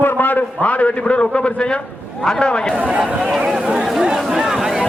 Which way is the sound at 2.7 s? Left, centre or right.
Right.